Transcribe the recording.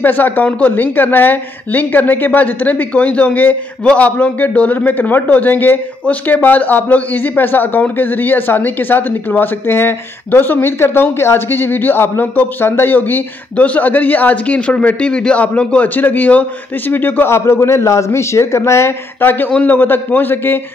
पैसा अकाउंट को लिंक करना है। लिंक करने के बाद जितने भी कॉइन्स होंगे वो आप लोगों के डॉलर में कन्वर्ट हो जाएंगे। उसके बाद आप लोग ईजीपैसा अकाउंट के ज़रिए आसानी के साथ निकलवा सकते हैं। दोस्तों उम्मीद करता हूं कि आज की ये वीडियो आप लोगों को पसंद आई होगी। दोस्तों अगर ये आज की इन्फॉर्मेटिव वीडियो आप लोगों को अच्छी लगी हो तो इस वीडियो को आप लोगों ने लाजमी शेयर करना है ताकि उन लोगों तक पहुँच सके।